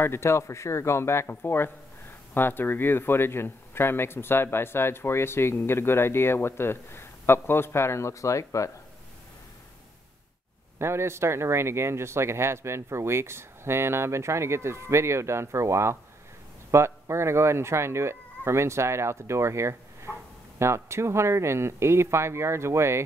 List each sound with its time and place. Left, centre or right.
0.0 s speech: left
10.8 s speech: right